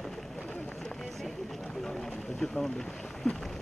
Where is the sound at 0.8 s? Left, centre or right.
Centre.